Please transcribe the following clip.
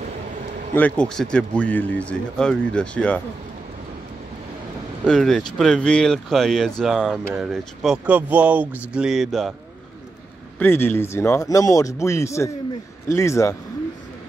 Glej, koliko se te boji, Lizi. A vidiš, ja. Reč, prevelika je zame, reč, pa ko volk zgleda. Pridi, Lizi, no, ne moreš, boji se. Liza.